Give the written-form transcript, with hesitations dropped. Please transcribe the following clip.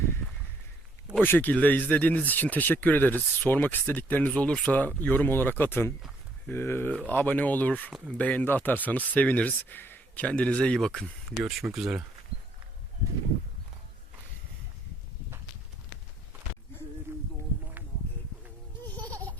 O şekilde izlediğiniz için teşekkür ederiz. Sormak istedikleriniz olursa yorum olarak atın. Abone olur, beğeni de atarsanız seviniriz. Kendinize iyi bakın. Görüşmek üzere.